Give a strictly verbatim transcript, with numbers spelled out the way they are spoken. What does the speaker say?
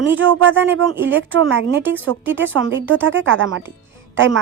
খনিজ উপাদান এবং ইলেকট্রোম্যাগনেটিক শক্তিতে সমৃদ্ধ থাকে কাদামাটি। তাই।